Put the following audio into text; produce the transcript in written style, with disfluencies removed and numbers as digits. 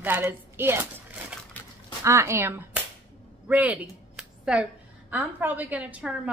That is it. I am ready. So I'm probably going to turn my